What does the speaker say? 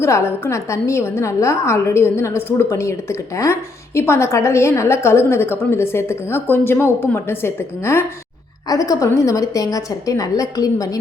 அளவுக்கு நான் தண்ணியை வந்து நல்லா ஆல்ரெடி வந்து நல்லா சூடு பண்ணி எடுத்துக்கிட்டேன். இப்போ அந்த கடலையை நல்லா கழுகுனதுக்கப்புறம் இதை சேர்த்துக்குங்க. கொஞ்சமாக உப்பு மட்டும் சேர்த்துக்குங்க. அதுக்கப்புறம் வந்து இந்த மாதிரி தேங்காய் சிரட்டை நல்லா க்ளீன் பண்ணி.